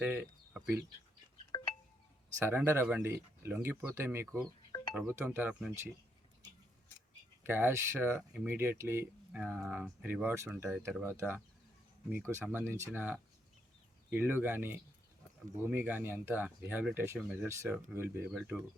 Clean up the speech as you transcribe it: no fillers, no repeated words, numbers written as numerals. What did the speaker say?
Appeal, surrender అవ్వండి. లొంగిపోతే మీకు ప్రభుత్వం తరపు నుంచి cash immediately rewards ఉంటాయి. తర్వాత మీకు సంబంధించిన ఇల్లు కానీ భూమి కానీ అంతా rehabilitation measures will be able to.